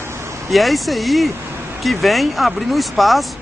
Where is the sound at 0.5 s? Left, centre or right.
Centre.